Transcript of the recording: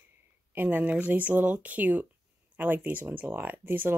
And then there's these little cute, I like these ones a lot. These little